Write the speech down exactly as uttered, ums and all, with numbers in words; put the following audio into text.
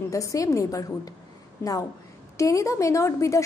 In the same neighborhood. Now, Tenida may not be the